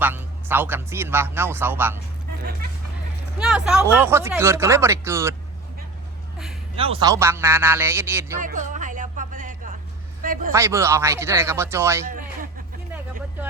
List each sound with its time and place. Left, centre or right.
0.0 s speech: centre
2.4 s speech: right
3.3 s speech: centre
6.7 s speech: centre
8.4 s music: right
10.5 s speech: centre